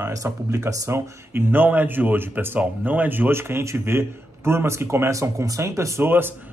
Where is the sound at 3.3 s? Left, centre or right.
Right.